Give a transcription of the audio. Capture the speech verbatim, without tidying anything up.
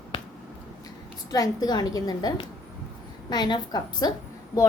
Strength കാണിക്കുന്നുണ്ട്. Nine of Cups.